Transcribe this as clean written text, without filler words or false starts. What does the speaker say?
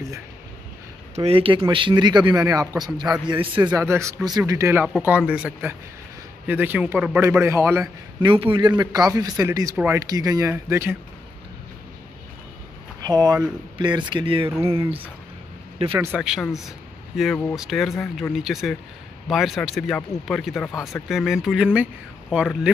है। तो एक एक मशीनरी का भी मैंने आपको समझा दिया, इससे ज़्यादा एक्सक्लूसिव डिटेल आपको कौन दे सकता है। ये देखें ऊपर बड़े बड़े हॉल हैं। न्यू पवेलियन में काफ़ी फैसिलिटीज़ प्रोवाइड की गई हैं। देखें हॉल प्लेयर्स के लिए, rooms, different sections. ये वो स्टेयर्स हैं जो नीचे से बाहर साइड से भी आप ऊपर की तरफ आ सकते हैं मेन पवेलियन में, और लिफ्ट।